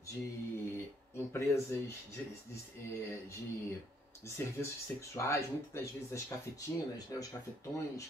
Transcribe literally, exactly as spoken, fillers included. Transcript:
De empresas de, de, de, de serviços sexuais, muitas das vezes as cafetinas, né, os cafetões.